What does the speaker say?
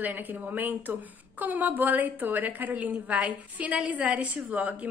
Ler naquele momento. Como uma boa leitora, Caroline vai finalizar este vlog.